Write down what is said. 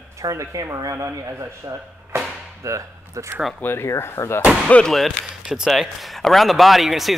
Turn the camera around on you as I shut the trunk lid here, or the hood lid, I should say. Around the body, you can see.